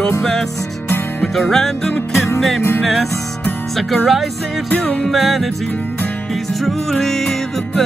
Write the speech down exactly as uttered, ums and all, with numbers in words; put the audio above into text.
Your best with a random kid named Ness. Sakurai saved humanity. He's truly the best.